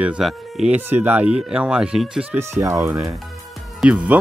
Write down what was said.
Esse daí é um agente especial, né? E vamos